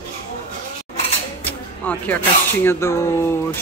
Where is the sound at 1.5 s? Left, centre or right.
Centre.